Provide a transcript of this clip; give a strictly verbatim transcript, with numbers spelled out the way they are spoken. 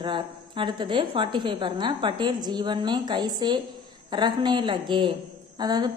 அடுத்தது forty five பாருங்க. பட்டேல் ஜீவன் மே கைசே ரஹ்னே லகே, அதாவது.